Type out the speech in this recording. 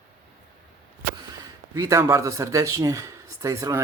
Witam bardzo serdecznie. Z tej strony.